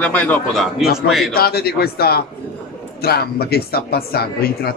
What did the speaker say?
Mai troppo tardi, io spero. Approfittate di questa tram che sta passando, i